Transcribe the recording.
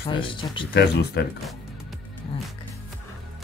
24. I też lusterko. Tak.